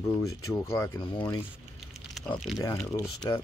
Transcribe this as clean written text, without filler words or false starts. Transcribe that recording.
Booze at 2 o'clock in the morning, up and down her little steps.